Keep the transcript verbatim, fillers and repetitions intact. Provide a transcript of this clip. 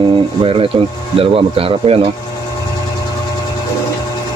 Wire na ito, dalawa magkaharap po yan, no?